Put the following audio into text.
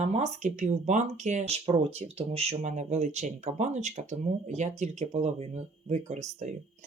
Маски півбанки шпротів, тому що в мене величенька баночка, тому я тільки половину використаю.